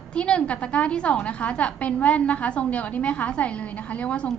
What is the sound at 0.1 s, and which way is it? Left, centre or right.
A woman's voice, centre.